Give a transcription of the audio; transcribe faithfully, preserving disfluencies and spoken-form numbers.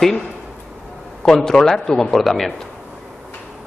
Controlar tu comportamiento.